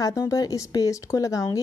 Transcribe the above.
हाथों पर इस पेस्ट को लगाऊंगी।